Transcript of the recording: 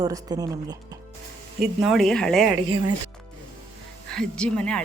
ತೋರಿಸ್ತೀನಿ ನಿಮಗೆ. ಇದು ನೋಡಿ, ಹಳೆ ಅಡುಗೆ ಮನೆ, ಅಜ್ಜಿ ಮನೆ.